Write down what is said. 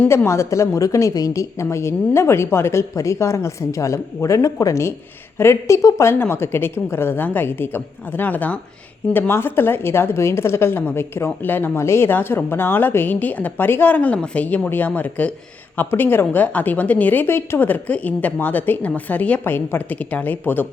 இந்த மாதத்தில் முருகனை வேண்டி நம்ம என்ன வழிபாடுகள் பரிகாரங்கள் செஞ்சாலும் உடனுக்குடனே ரெட்டிப்பு பலன் நமக்கு கிடைக்குங்கிறது தாங்க ஐதீகம். அதனால தான் இந்த மாதத்தில் ஏதாவது வேண்டுதல்கள் நம்ம வைக்கிறோம், இல்லை நம்மளே ஏதாச்சும் ரொம்ப நாளாக வேண்டி அந்த பரிகாரங்கள் நம்ம செய்ய முடியாமல் இருக்குது அப்படிங்கிறவங்க அதை வந்து நிறைவேற்றுவதற்கு இந்த மாதத்தை நம்ம சரியாக பயன்படுத்திக்கிட்டாலே போதும்.